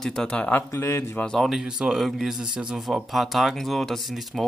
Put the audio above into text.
Die Datei abgelehnt. Ich weiß auch nicht wieso. Irgendwie ist es jetzt so vor ein paar Tagen so, dass ich nichts mehr